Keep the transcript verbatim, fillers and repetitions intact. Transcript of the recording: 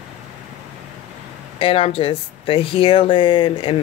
And I'm just, the healing and